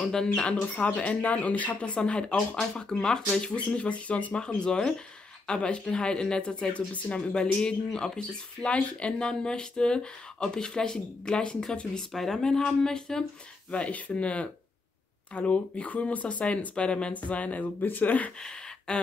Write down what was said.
Und dann eine andere Farbe ändern. Und ich habe das dann halt auch einfach gemacht, weil ich wusste nicht, was ich sonst machen soll. Aber ich bin halt in letzter Zeit so ein bisschen am Überlegen, ob ich das vielleicht ändern möchte, ob ich vielleicht die gleichen Kräfte wie Spider-Man haben möchte. Weil ich finde, hallo, wie cool muss das sein, Spider-Man zu sein? Also bitte.